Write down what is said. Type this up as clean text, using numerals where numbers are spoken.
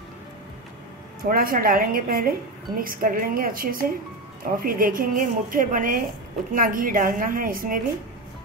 थोड़ा सा डालेंगे पहले, मिक्स कर लेंगे अच्छे से और फिर देखेंगे मुट्ठे बने उतना घी डालना है इसमें भी।